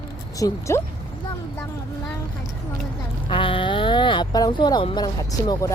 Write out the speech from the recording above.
진짜? 엄마랑 엄마랑 같이 먹으자. 아, 아빠랑 수호랑 엄마랑 같이 먹으라.